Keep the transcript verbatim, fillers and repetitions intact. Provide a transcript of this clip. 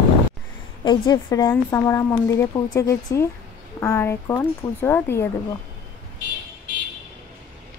এই যে ফ্রেন্ডস, আমরা মন্দিরে পৌঁছে গেছি আর এখন পুজো দিয়ে দেব।